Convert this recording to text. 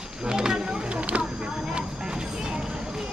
น่าจะมีตรงนี้นะ